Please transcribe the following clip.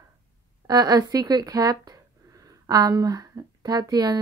A Secret Kept. Tatiana.